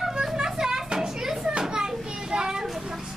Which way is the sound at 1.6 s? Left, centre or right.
Right.